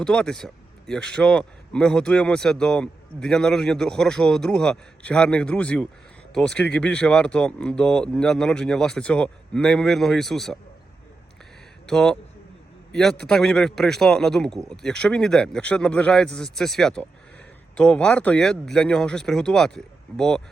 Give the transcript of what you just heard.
Готуватися. Якщо ми готуємося до дня народження хорошого друга чи гарних друзів, то скільки більше варто до дня народження власне цього неймовірного Ісуса. То так мені прийшло на думку, от якщо він іде, якщо наближається це свято, то варто є для нього щось приготувати. Бо